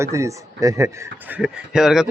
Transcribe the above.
35। এবার।